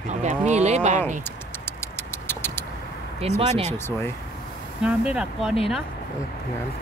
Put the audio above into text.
เอาแบบนี้เลยบาดนี้ เห็นบ่เนี่ย สวย ๆ งามด้วยล่ะกอนี่เนาะ เออ งาม